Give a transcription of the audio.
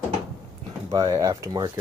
Buy aftermarket.